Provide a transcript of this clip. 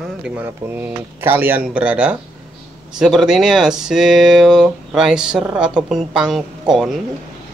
Dimanapun kalian berada. Seperti ini hasil riser ataupun pangkon.